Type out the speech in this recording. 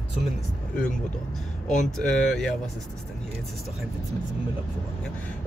Zumindest mal irgendwo dort. Und ja, was ist das denn hier? Jetzt ist doch ein Witz mit diesem Müllabfuhrwagen, ja?